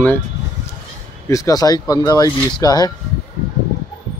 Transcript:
है। इसका size 15 by 20 का है।